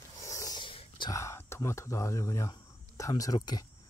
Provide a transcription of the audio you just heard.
자, 토마토도 아주 그냥 탐스럽게.